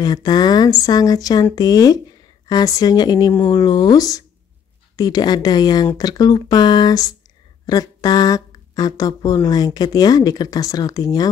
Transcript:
Kelihatan sangat cantik, hasilnya ini mulus, tidak ada yang terkelupas, retak, ataupun lengket ya di kertas rotinya.